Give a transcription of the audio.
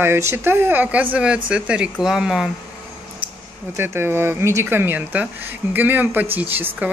Читаю, оказывается, это реклама вот этого медикамента гомеопатического.